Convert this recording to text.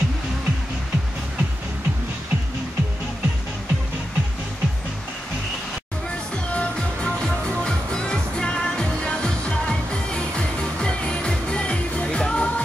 Are you done yet?